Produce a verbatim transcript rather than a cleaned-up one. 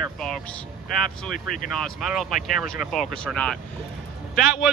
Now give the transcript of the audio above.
Folks. Absolutely freaking awesome. I don't know if my camera's gonna focus or not. That was